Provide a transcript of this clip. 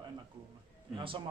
Ennakkoluuloinen. Ihan sama.